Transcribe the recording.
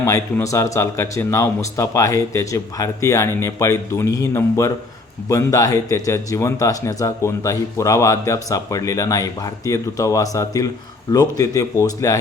माहितीनुसार चालकाचे नाव मुस्ताफा आहे. त्याचे भारतीय आणि नेपाळी दोन्हीही नंबर बंद आहेत. त्याच्या जिवंत असण्याचा कोणताही पुरावा अद्याप सापडलेला नाही. भारतीय दूतावासातील लोक तेथे पोहोचले आहेत.